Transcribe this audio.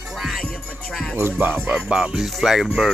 What's Bob? Bob, he's flagging the bird.